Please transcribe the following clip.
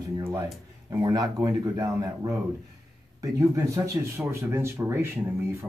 In your life, and we're not going to go down that road. But you've been such a source of inspiration to me from